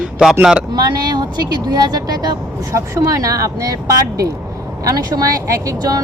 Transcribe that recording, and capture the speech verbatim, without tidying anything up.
তো আপনার মানে হচ্ছে কি দুই হাজার টাকা সব সময় না, আপনার পার ডে অনেক সময় এক একজন।